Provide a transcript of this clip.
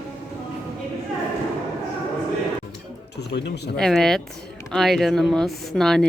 Tuz koydun mu sen? Evet. Ayranımız, nane.